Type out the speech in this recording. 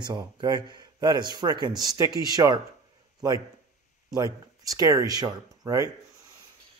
Okay, that is freaking sticky sharp, like scary sharp, right?